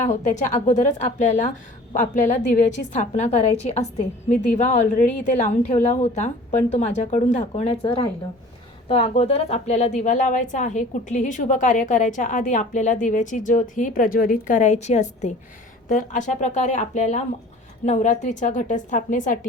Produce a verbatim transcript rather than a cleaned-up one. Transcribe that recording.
आहोत त्याच्या अगोदरच आपल्याला आपल्याला दिव्याची स्थापना करायची असते. मी दिवा ऑलरेडी इथे लावून ठेवला होता, पण तो माझ्याकडून दाखवण्याचं राहिलं. तर अगोदरच आपल्याला दिवा लावायचा आहे. कुठलीही शुभ कार्य करायच्या आधी आपल्याला दिव्याची ज्योत ही प्रज्वलित करायची असते. तर अशा प्रकारे आपल्याला नवरात्रीच्या घटस्थापनेसाठी.